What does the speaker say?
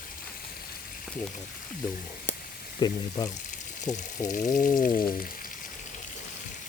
นี่ครับดู เป็นไงบ้าง โอ้โห